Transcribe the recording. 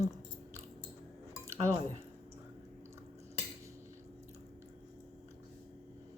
อร่อย